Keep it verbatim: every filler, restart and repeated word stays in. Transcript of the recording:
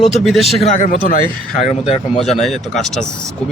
মূলত বিদেশ সেখানে আগের মতো নাই, আগের মতো এরকম মজা নাই, এত কাজ টাজ খুবই।